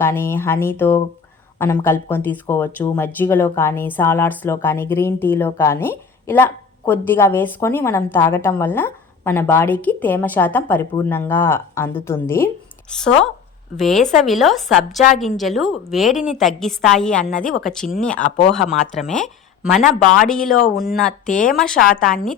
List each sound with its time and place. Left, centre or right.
0.0 s speech: centre
13.7 s a woman's voice: centre
18.2 s speech: left
18.9 s a woman's voice: centre
21.1 s speech: left
21.5 s a woman's voice: centre